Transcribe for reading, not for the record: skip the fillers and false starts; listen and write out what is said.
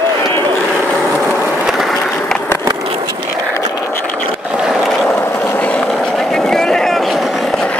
I can go down.